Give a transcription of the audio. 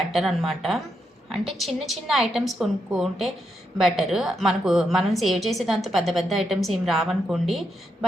Better అనమాట. అంటే చిన్న చిన్న ఐటమ్స్ కొనుక్కుంటే బెటర్. మనం సేవ్ చేసే దాంతో పెద్ద పెద్ద ఐటమ్స్ ఏం రావనుకోండి.